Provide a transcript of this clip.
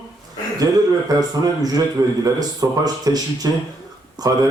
Gelir ve personel ücret vergileri, stopaj teşviki, KDV.